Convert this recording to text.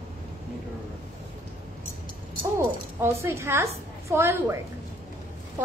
Oh, also it has foil work.